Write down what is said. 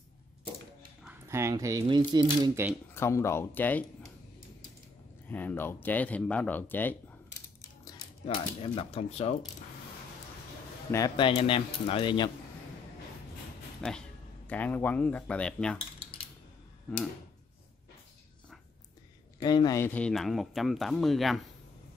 Hàng thì nguyên zin nguyên kiện, không độ chế. Hàng độ chế thì em báo độ chế. Rồi để em đọc thông số. NFT nha anh em, nội địa Nhật. Đây, cán nó quấn rất là đẹp nha. Cái này thì nặng 180g.